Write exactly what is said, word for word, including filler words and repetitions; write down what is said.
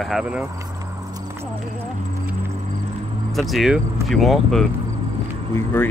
I have it now. Oh, yeah. It's up to you if you want, but we, we're.